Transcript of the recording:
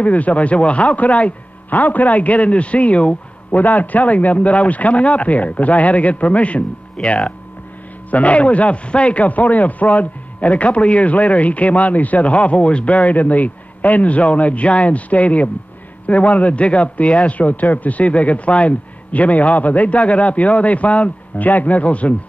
You this stuff. I said, well, how could I get in to see you without telling them that I was coming up here? Because I had to get permission. Yeah. So he was a fake, a phony, a fraud. And a couple of years later, he came out and he said Hoffa was buried in the end zone at Giant Stadium. So they wanted to dig up the AstroTurf to see if they could find Jimmy Hoffa. They dug it up. You know what they found? Jack Nicholson.